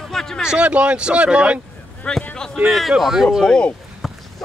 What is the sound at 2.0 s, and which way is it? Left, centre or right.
Speech, centre.